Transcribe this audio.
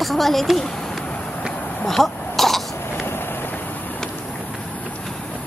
Kabalay di. Baho.